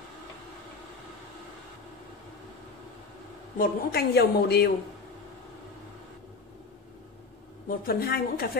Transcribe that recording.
1 muỗng canh dầu màu điều, 1/2 muỗng cà phê.